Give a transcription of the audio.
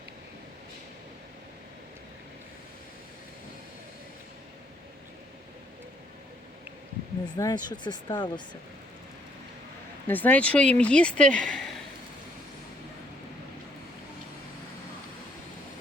Не знають, що це сталося. Не знають, що їм їсти.